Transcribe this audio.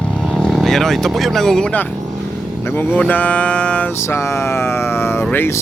Ayan o, ito po yung nangunguna. Nangunguna sa race.